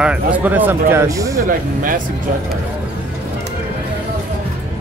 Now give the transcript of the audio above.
Alright, let's put in some cash. You need a like massive jackpot.